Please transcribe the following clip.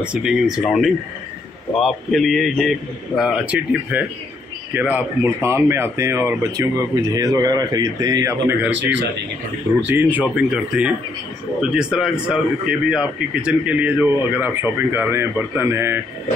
Sitting in surrounding. तो आपके लिए ये एक अच्छी टिप है कि अगर आप मुल्तान में आते हैं और बच्चियों का कुछ जहेज़ वगैरह ख़रीदते हैं या अपने घर की रूटीन शॉपिंग करते हैं, तो जिस तरह के भी आपकी किचन के लिए जो अगर आप शॉपिंग कर रहे हैं, बर्तन हैं।